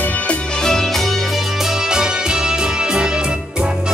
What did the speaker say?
(no speech)